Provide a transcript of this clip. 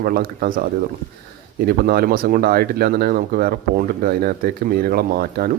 വെള്ളം കിട്ടാൻ സാധ്യതയുള്ളൂ. ഇനിയിപ്പോൾ 4 മാസം കൊണ്ടായിട്ടില്ല എന്നുണ്ടെങ്കിൽ നമുക്ക് വേറെ പോണ്ടുണ്ട്, അതിനകത്തേക്ക് മീനുകളെ മാറ്റാനും.